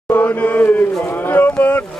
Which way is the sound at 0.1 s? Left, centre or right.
Left.